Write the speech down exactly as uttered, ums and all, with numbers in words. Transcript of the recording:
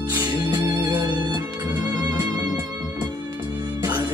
지나갈까.